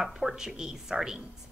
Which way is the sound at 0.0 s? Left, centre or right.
Centre.